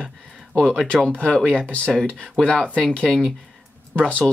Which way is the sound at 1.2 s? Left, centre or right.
Centre.